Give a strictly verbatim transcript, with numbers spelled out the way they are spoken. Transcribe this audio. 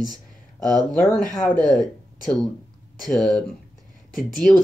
Uh, learn how to to to to deal with.